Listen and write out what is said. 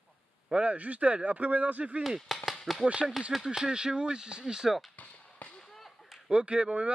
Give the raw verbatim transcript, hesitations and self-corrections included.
Voilà, juste elle. Après maintenant c'est fini. Le prochain qui se fait toucher chez vous, il sort. Ok, bon mais.